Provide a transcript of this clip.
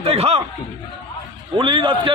দেখা পুলিশ আজকে।